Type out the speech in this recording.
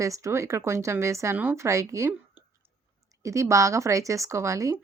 Paste ఇక్కడ కొంచెం వేసాను ఫ్రైకి. ఇది బాగా ఫ్రై చేసుకోవాలి.